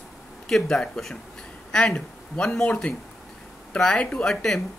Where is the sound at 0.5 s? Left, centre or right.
Centre.